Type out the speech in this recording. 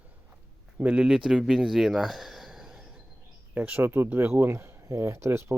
мл бензина. Якщо тут двигун 3,5.